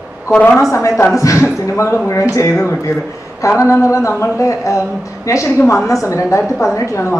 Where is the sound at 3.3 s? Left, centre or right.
Left.